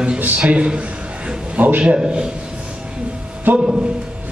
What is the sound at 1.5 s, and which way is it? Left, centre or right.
Speech, right.